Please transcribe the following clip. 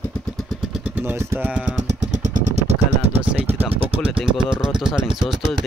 No está calando aceite tampoco. Le tengo dos rotos al ensosto desde